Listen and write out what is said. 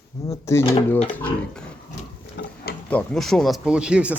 Ну ти не льотчик. Так, ну що, у нас получився.